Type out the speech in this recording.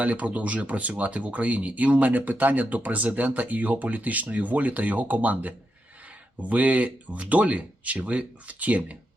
Далі продовжує працювати в Україні. І в мене питання до президента і його політичної волі та його команди. Ви в долі чи ви в темі?